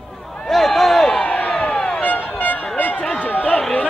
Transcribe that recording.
¡Eh! Pero es chancho el Torre.